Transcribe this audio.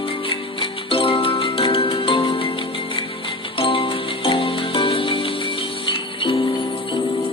(no speech)